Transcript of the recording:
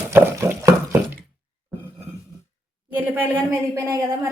ఎల్లిపాయలు కానీ మెదిగిపోయినాయి కదా. మరి.